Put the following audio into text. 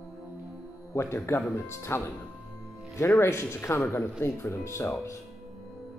what their government's telling them. Generations to come are going to think for themselves.